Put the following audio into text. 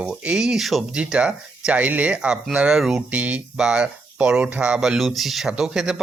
এই সবজিটা চাইলে আপনারা রুটি বা পরোটা বা লুচির সাথেও খেতে।